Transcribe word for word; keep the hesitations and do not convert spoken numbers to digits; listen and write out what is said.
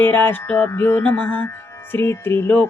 राष्ट्रभ्यो नमः. श्री त्रिलोक.